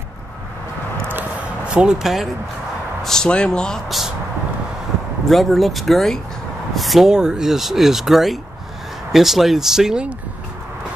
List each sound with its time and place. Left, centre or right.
1.0 s a sound: right
1.6 s speech: centre
3.0 s speech: centre
5.3 s speech: centre